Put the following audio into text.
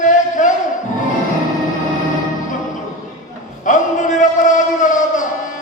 ಕೇಳು. ಅಂದು ನಿರಪರಾಧಿಗಳಾದ.